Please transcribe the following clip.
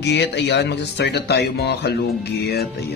Ayan, magsa-start na tayo mga kalugit. Ayan.